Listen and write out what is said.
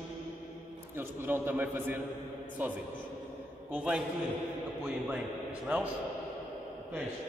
Eles poderão também fazer sozinhos. Convém que apoiem bem as mãos, o queixo.